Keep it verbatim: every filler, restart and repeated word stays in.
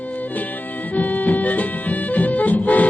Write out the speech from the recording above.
(no speech)